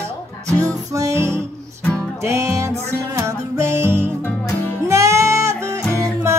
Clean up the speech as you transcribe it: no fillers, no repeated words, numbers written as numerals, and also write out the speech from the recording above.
Two flames dancing round the rain. Never in my